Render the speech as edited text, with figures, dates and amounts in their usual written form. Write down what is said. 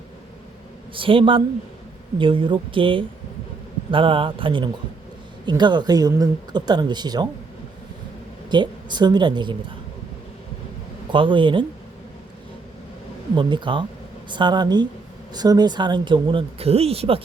새만 여유롭게 날아다니는 곳. 인가가 거의 없다는 것이죠. 이게 섬이란 얘기입니다. 과거에는 뭡니까? 사람이 섬에 사는 경우는 거의 희박해.